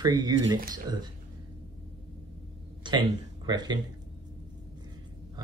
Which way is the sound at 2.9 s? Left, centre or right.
Centre.